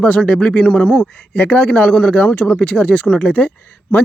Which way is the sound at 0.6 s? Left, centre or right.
Left.